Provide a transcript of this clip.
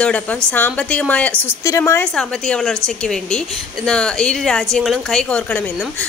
അതോടൊപ്പം സുസ്ഥിരമായ സാമ്പത്തിക വളർച്ചയ്ക്ക് വേണ്ടി ഇരു രാജ്യങ്ങളും കൈകോർക്കണമെന്നും.